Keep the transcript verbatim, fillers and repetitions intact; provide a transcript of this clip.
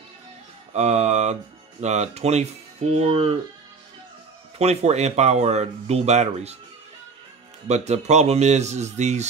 uh, uh, twenty-four, twenty-four amp hour dual batteries. But the problem is, is these.